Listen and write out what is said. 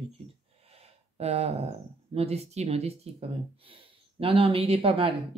Modestie, modestie quand même. Non, non, mais il est pas mal.